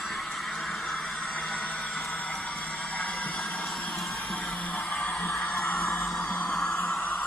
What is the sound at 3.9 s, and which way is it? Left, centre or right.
Music, centre.